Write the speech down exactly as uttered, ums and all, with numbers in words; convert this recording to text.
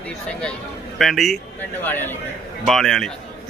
دیپ سنگھ ہے جی۔ پنڈ جی؟ پنڈ والیاں لئی۔ بالیاں والی۔